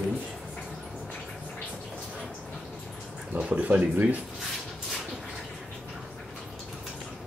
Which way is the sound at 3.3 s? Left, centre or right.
Right.